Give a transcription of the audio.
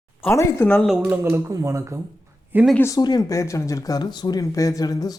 அனைத்து நல்ல உள்ளங்களுக்கும் வணக்கம். இன்றைக்கி சூரியன் பெயர்ச்சி அடைஞ்சிருக்காரு. சூரியன் பெயர்ச்சி அடைந்து